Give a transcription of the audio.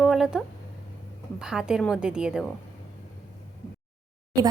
বলো তো? ভাতের মধ্যে দিয়ে দেবো।